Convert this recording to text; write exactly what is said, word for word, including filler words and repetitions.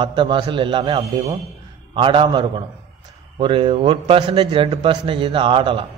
மற்ற மசில் எல்லாமே அப்படியே ஆடாமல் இருக்கணும். ஒரு ஒரு பர்சன்டேஜ் ரெண்டு பர்சன்டேஜ் வந்து ஆடலாம்.